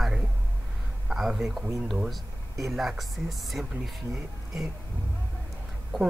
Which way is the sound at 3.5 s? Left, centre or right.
Centre.